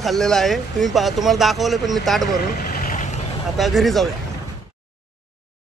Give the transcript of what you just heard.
खाल्लेला आहे. तुम्ही तुम्हाला दाखवलं, पण मी ताट भरून. आता घरी जाऊया.